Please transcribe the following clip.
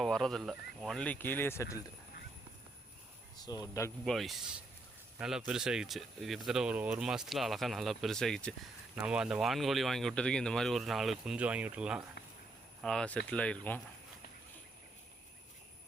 வரதில்லை, ஒன்லி கீழேயே settled. So டக் boys நல்லா பெருசாகிடுச்சு. கிட்டத்தட்ட ஒரு மாதத்தில் அழகாக நல்லா பெருசாகிடுச்சு. நம்ம அந்த வான்கோழி வாங்கி விட்டதுக்கு இந்த மாதிரி ஒரு 4 குஞ்சு வாங்கி விட்டுடலாம், அழகாக செட்டில் ஆகிருக்கும்.